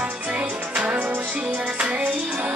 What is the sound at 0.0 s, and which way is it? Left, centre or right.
Music, right.